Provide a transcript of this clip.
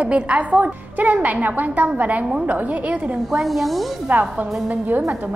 Pin iPhone. Cho nên bạn nào quan tâm và đang muốn đổi giới yêu thì đừng quên nhấn vào phần link bên dưới mà tụi mình.